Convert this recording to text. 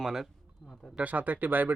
মানের। এটার সাথে একটি ভাইব্রেটর।